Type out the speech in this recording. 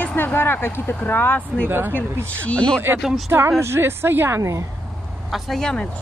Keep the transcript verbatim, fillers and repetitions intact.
Интересная гора, какие-то красные, Да. как кирпичи, Но это потом что-то. Там же Саяны. А Саяны это